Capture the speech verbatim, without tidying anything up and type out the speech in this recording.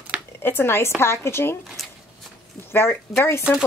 It's a nice packaging. Very, very simple.